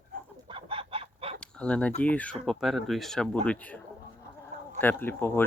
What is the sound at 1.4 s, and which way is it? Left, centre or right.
Speech, centre.